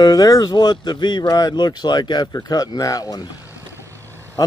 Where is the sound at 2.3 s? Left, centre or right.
Left.